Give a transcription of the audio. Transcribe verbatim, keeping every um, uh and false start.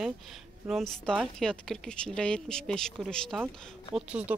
Romstar fiyatı kırk üç lira yetmiş beş kuruştan otuz dokuz.